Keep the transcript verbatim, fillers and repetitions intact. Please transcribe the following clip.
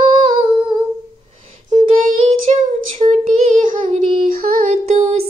गई जो छूटी हरे हाथों।